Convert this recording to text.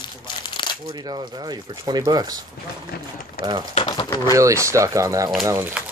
$40 value for 20 bucks. Wow. Really stuck on that one. That one.